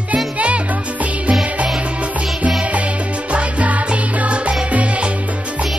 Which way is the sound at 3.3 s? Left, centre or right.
Right.